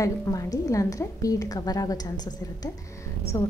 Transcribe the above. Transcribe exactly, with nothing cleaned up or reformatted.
ಮಾಡಿ, ಇಲ್ಲಾಂದರೆ bead cover ಆಗೋ ಚಾನ್ಸಸ್ ಇರುತ್ತೆ. ಸೊ.